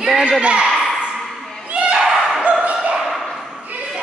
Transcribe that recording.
Abandoning.